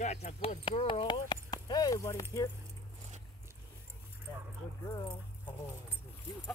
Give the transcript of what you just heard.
That's a good girl. Hey, buddy, here. That's a good girl. Oh, so cute.